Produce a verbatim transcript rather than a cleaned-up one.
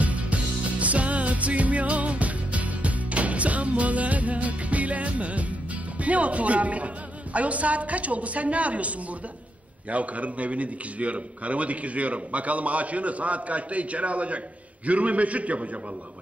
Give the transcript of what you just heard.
Saatim yok, tam olarak bilemem. Ne o Turan Bey? Ayol saat kaç oldu? Sen ne arıyorsun burada? Ya karının evini dikizliyorum. Karımı dikizliyorum. Bakalım aşığını saat kaçta içeri alacak. Cürmü meşhut yapacağım Allah'ıma.